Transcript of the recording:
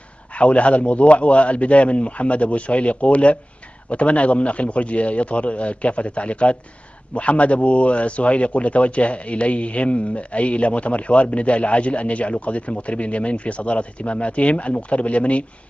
حول هذا الموضوع. والبداية من محمد أبو سهيل يقول، وأتمنى أيضا من أخي المخرج يظهر كافة التعليقات. محمد أبو سهيل يقول: نتوجه إليهم أي إلى مؤتمر الحوار بنداء العاجل أن يجعلوا قضية المغتربين اليمنيين في صدارة اهتماماتهم. المغترب اليمني.